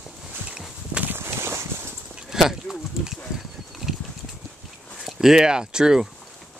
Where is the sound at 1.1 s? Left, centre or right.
Right.